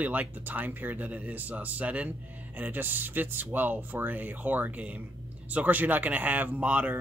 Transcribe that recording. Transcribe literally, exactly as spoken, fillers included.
Like the time period that it is uh, set in, and it just fits well for a horror game. So of course you're not gonna have modern